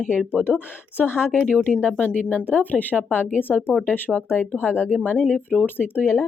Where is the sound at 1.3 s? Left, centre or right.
Left.